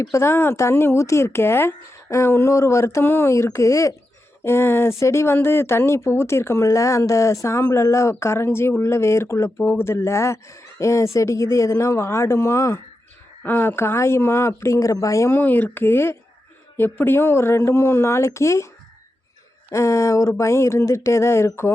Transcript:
இப்போ தான் தண்ணி ஊற்றிருக்கேன். இன்னொரு வருத்தமும் இருக்குது. செடி வந்து தண்ணி இப்போ ஊற்றிருக்கோம்ல, அந்த சாம்பலெல்லாம் கரைஞ்சி உள்ளே வேருக்குள்ளே போகுதில்ல, செடி இது எதுனா வாடுமா காயுமா அப்படிங்கிற பயமும் இருக்குது. எப்படியும் ஒரு 2-3 நாளைக்கு ஒரு பயம் இருந்துகிட்டே தான் இருக்கும்.